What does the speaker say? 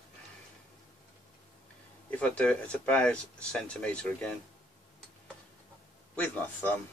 If I do it at about a centimetre again with my thumb,